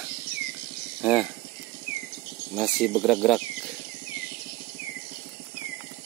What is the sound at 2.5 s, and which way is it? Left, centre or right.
Speech, centre.